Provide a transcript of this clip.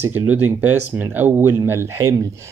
ال loading path من أول ما الحمل.